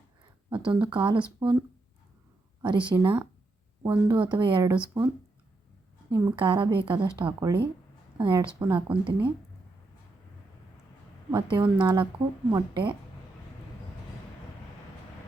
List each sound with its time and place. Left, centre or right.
0.5 s speech: centre
2.6 s speech: centre
6.1 s speech: centre
11.3 s speech: centre